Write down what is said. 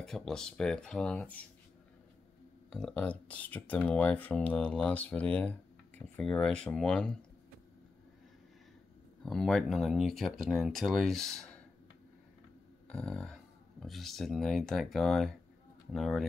A couple of spare parts. I stripped them away from the last video, configuration 1. I'm waiting on a new Captain Antilles. I just didn't need that guy, and I already